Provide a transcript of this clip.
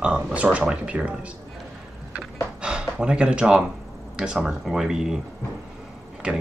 Storage on my computer at least. When I get a job this summer, I'm going to be getting